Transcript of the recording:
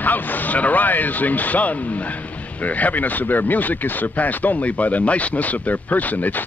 House of the Rising Sun. The heaviness of their music is surpassed only by the niceness of their person. It's